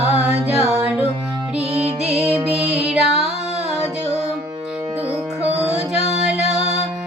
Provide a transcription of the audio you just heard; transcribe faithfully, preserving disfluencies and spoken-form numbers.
যার হৃদে বিরাজ, দুঃখ জ্বালা।